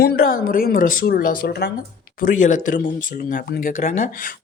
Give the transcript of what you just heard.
மூன்றாவது முறையும் ரசூலுல்லாஹ் சொல்கிறாங்க, புரியலை திரும்பவும் சொல்லுங்கள் அப்படின்னு கேட்குறாங்க.